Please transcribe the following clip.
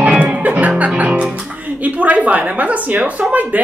E por aí vai, né? Mas assim, é só uma ideia.